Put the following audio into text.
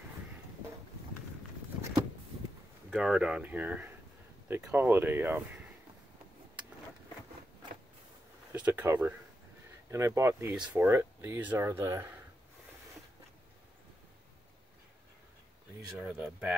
guard on here. They call it a just a cover. And I bought these for it. These are the back.